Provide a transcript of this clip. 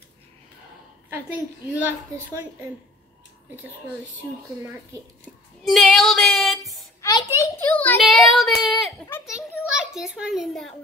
I think you like this one, and it's just really supermarket. Nailed it! I think you like Nailed it! I think you like this one and that one.